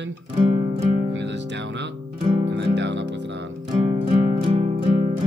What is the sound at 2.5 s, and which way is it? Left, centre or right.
Speech, right.